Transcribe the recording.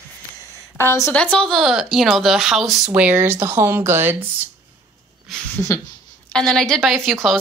So that's all the, you know, the housewares, the home goods. And then I did buy a few clothes.